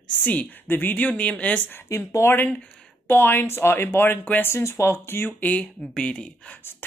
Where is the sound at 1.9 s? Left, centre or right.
Left.